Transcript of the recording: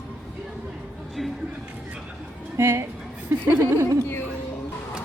Hey. Thank you.